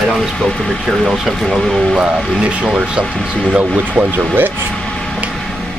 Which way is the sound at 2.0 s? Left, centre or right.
Right.